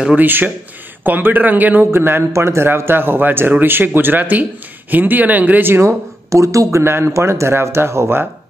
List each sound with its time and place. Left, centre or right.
0.1 s a man's voice: right
1.9 s a man's voice: right
6.3 s speech: right
6.8 s speech: right